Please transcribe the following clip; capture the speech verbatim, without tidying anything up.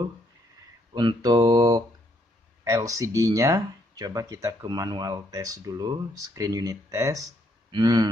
Untuk L C D-nya, coba kita ke manual test dulu, screen unit test. Hmm.